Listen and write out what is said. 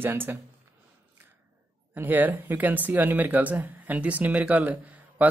जान्छ। And here you can see a numericals, and this numerical was